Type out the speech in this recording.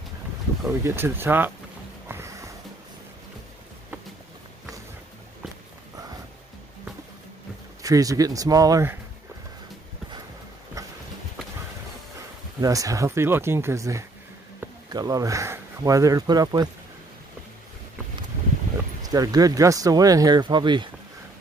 But we get to the top. Trees are getting smaller. That's healthy looking because they got a lot of weather to put up with. It's got a good gust of wind here, probably.